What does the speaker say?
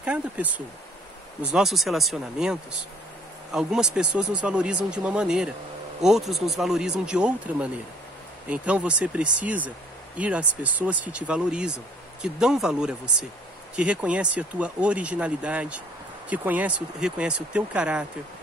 Cada pessoa. Nos nossos relacionamentos, algumas pessoas nos valorizam de uma maneira, outros nos valorizam de outra maneira. Então você precisa ir às pessoas que te valorizam, que dão valor a você, que reconhecem a tua originalidade, que reconhece o teu caráter,